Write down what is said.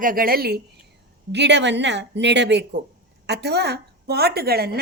ಜಾಗಗಳಲ್ಲಿ ಗಿಡವನ್ನು ನೆಡಬೇಕು ಅಥವಾ ಪಾಟ್ಗಳನ್ನು.